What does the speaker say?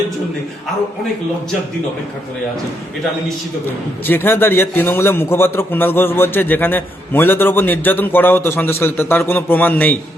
জন্য আরো অনেক লজ্জার দিন অপেক্ষা করে আছে, এটা আমি নিশ্চিত করে বলতে পারি। যেখানে দাঁড়িয়ে তৃণমূলের মুখপাত্র কুণাল ঘোষ বলছে যেখানে মহিলাদের ওপর নির্যাতন করা হতো সন্দেশখালীতে, তার কোনো প্রমাণ নেই।